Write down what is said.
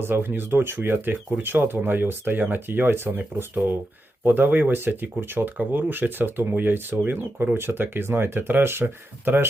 В гніздо, чує тих курчат, вона його стає на ті яйця, вони просто подавилися, ті курчатка ворушаться в тому яйцові. Ну, коротше, такий, знаєте, треш. Треш.